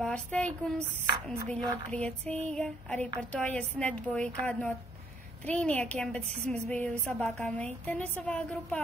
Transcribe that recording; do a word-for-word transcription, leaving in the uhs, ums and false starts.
Pārsteigums, un es biju ļoti priecīga arī par to, ja es nedabūju kādu no trīniekiem, bet es vismaz biju vislabākā meitene savā grupā.